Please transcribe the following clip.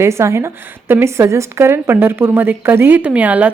Place आहे ना. तर मी सजेस्ट करेन, पंढरपूरमध्ये कधीही तुम्ही आलात.